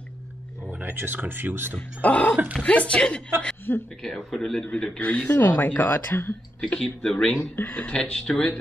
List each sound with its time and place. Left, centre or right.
0.7 s speech: right
1.8 s a woman's voice: left
3.7 s speech: left
4.0 s a woman's voice: centre
5.0 s speech: left
6.8 s a woman's voice: centre
7.5 s speech: left
7.9 s a woman's voice: centre